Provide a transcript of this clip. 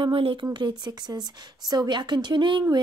Assalamu alaikum, grade sixes. So we are continuing with